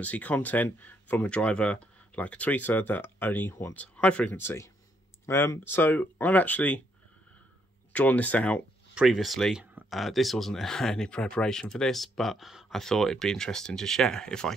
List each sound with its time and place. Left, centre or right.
0.0 s speech: centre
7.9 s speech: centre